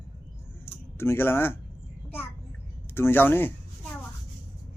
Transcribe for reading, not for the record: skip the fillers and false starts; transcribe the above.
তুমি গেলে না? তুমি যাওনি?